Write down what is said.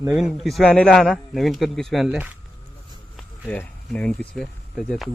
नवीन पिशव्या आणलेला हा ना, नवीन पण पिशव्या आणल्या. हे नवीन पिशव्या त्याच्यात.